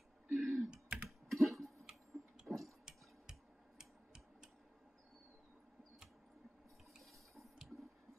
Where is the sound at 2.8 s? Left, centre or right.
Centre.